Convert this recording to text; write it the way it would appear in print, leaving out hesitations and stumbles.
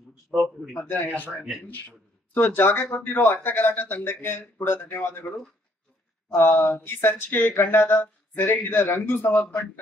ಮಧ್ಯಾಹ್ನ ಹೇಳ್ತಾ ಇದ್ದೀನಿ. ಸೊ ಜಾಗ ಕೊಟ್ಟಿರೋ ಅಟ್ಟಗಲಾಟ ತಂಡಕ್ಕೆ ಕೂಡ ಧನ್ಯವಾದಗಳು. ಈ ಸಂಚಿಕೆ ಕಣ್ಣಾದ ಸೆರೆ ಹಿಡಿದ ರಂಗು ಸಮರ್ಪಣ್.